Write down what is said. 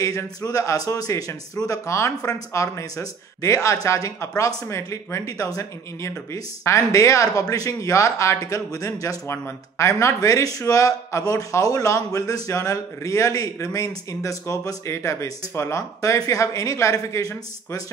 Agents, through the associations, through the conference organizers, they are charging approximately 20,000 in Indian rupees, and they are publishing your article within just 1 month. I am not very sure about how long will this journal really remains in the Scopus database for long. So if you have any clarifications, questions,